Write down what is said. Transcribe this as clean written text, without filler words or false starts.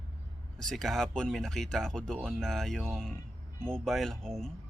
Kasi kahapon may nakita ako doon na yung mobile home.